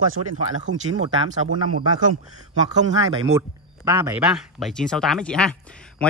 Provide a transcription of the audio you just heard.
Qua số điện thoại là 0918 645 130 hoặc 0271 373 7968 anh chị ha. Ngoài